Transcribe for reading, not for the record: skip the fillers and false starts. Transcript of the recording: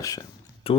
Тут.